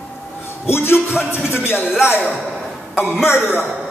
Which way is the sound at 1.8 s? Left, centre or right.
Centre.